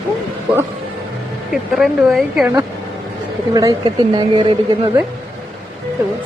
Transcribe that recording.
ഇത്രയും രൂപയ്ക്കാണോ ഇവിടെയൊക്കെ തിന്നാൻ കയറിയിരിക്കുന്നത്?